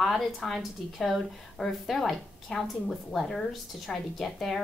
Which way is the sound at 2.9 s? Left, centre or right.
Centre.